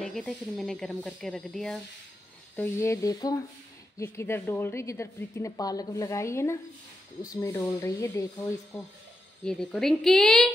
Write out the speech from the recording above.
गए थे, फिर मैंने गर्म करके रख दिया। तो ये देखो ये किधर डोल रही, जिधर प्रीति ने पालक लगाई है ना, तो उसमें डोल रही है। देखो इसको, ये देखो रिंकी।